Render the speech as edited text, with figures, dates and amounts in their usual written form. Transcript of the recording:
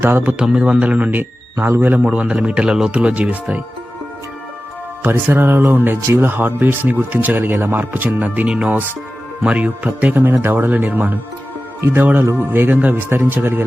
దాదాపు 900 నుండి 4300 మీటర్ల లోతుల్లో జీవిస్తాయి. పరిసరాలలో ఉండే జీవుల హార్ట్ బీట్స్ని గుర్తించగలిగేలా మార్పు చెందిన దీని నోస్ మరియు ప్రత్యేకమైన దవడల నిర్మాణం. ఈ దవడలు వేగంగా విస్తరించగలిగేలా.